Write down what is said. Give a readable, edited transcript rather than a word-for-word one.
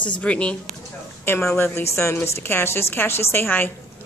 This is Brittany and my lovely son, Mr. Cassius. Cassius, say hi.